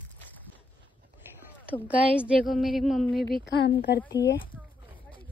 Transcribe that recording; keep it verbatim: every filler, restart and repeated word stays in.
तो गाइस देखो मेरी मम्मी भी काम करती है।